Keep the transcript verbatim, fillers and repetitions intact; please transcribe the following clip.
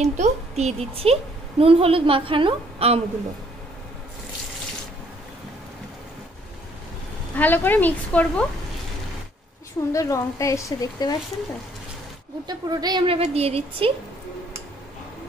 কিন্তু দিয়ে দিচ্ছি নুন হলুদ মাখানো আমগুলো। ভালো করে মিক্স করব। কি সুন্দর রংটা এসছে দেখতে পাচ্ছেন তো? গুড়টা পুরোটাই আমরা এবার দিয়ে দিচ্ছি।